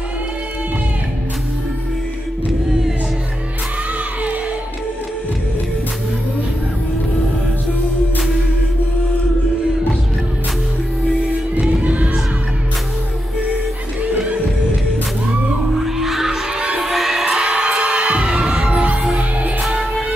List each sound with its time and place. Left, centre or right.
11.7 s music: right
15.8 s music: centre
16.5 s music: right
16.8 s music: centre
17.6 s music: right
19.7 s music: centre